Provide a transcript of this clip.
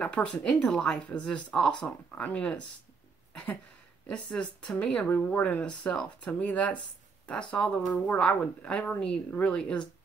That person into life is just awesome. I mean, it's just, to me, a reward in itself. To me, that's all the reward I would ever need, really, is